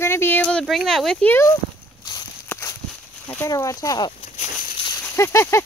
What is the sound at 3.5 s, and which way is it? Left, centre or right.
Speech, left.